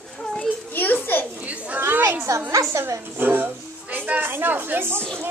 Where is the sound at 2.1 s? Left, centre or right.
Right.